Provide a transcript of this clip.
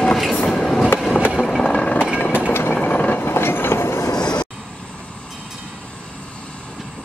(no speech)